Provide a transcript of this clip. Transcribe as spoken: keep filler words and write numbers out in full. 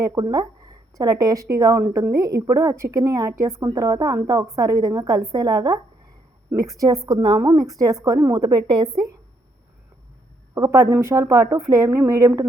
లేకుండా చాలా టేస్టీగా ఉంటుంది. ఇప్పుడు ఆ చికెన్ని యాడ్ చేసుకున్న తర్వాత అంతా ఒకసారి విధంగా కలిసేలాగా మిక్స్ చేసుకుందాము. మిక్స్ చేసుకొని మూత పెట్టేసి ఒక పది నిమిషాల పాటు ఫ్లేమ్ని మీడియం టు